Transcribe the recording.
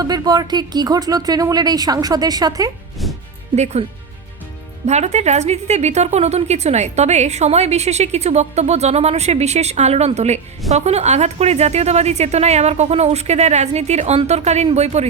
মন্তব্যের পর ঠিক কী ঘটল তৃণমূলের এই সাংসদের সাথে, দেখুন। ভারতের রাজনীতিতে বিতর্ক নতুন কিছু নয়, তবে সময় বিশেষে কিছু বক্তব্য জনমানসে বিশেষ আলোড়ন তোলে। কখনো আঘাত করে জাতীয়তাবাদী চেতনায়, আবার কখনো উস্কে দেয় রাজনীতির অন্তর্কালীন বৈপরীত্য।